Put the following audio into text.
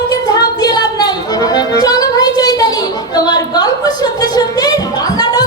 ঝাঁপ দিয়ে লাভ নাই। চলো ভাই চৈতালি, তোমার গল্প শুনতে শুনতে রান্নাটাও।